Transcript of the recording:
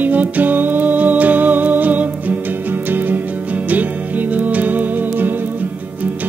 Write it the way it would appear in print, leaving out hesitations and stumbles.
事日記を。